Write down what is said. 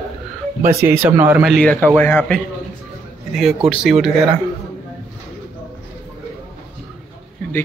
बस यही सब नॉर्मली रखा हुआ है यहाँ पे। देखिए कुर्सी वगैरह।